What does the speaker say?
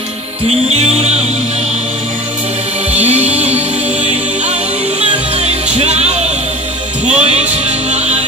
Tình yêu năm nào, những nụ cười ánh mắt anh trao thôi trả lại.